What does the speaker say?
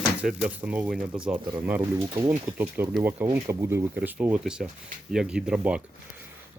Це для встановлення дозатора на рульову колонку, тобто рульова колонка буде використовуватися як гідробак.